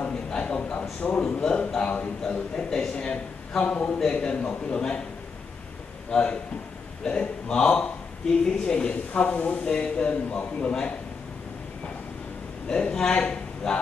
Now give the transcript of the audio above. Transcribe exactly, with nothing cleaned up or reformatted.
Vận tải công cộng số lượng lớn tàu điện từ ét tê xê em không u ét đê trên một ki lô mét. Rồi lợi ích một, chi phí xây dựng không u ét đê trên một ki lô mét. Lợi ích hai là.